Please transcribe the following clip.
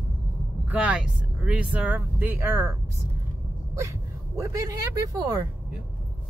Guys, Reserve the Herbes. We've been here before. Yeah.